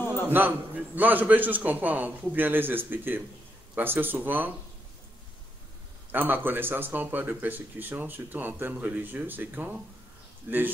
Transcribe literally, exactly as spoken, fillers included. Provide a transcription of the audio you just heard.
Non, moi je veux juste comprendre pour bien les expliquer. Parce que souvent, à ma connaissance, quand on parle de persécution, surtout en termes religieux, c'est quand les